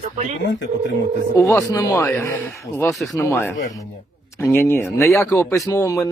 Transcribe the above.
Документи отримати У вас немає. На блокпост. У вас їх немає. Звернення. Ні, ніякого письмового ми.